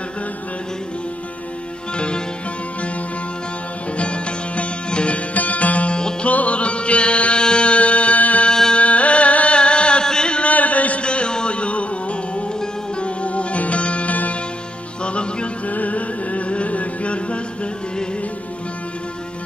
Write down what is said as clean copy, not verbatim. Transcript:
Görmez beni. Oturup kefiller beşte oyun, zalim gözü görmez beni.